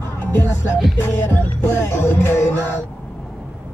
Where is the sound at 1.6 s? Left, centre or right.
Left.